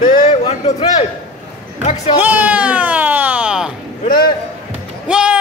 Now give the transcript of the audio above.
Ready, 1, 2, 3. Action. Wow! Ready? Wow!